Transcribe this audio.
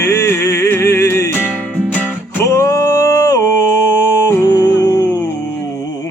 Oh.